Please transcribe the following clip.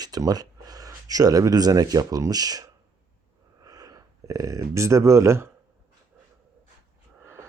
İhtimal. Şöyle bir düzenek yapılmış. Bizde böyle.